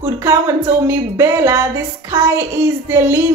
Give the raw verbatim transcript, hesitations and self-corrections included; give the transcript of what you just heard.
Could come and tell me, Bella, the sky is the limit.